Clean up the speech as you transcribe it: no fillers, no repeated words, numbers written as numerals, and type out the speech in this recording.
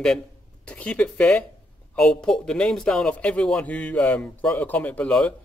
And then to keep it fair, I'll put the names down of everyone who wrote a comment below.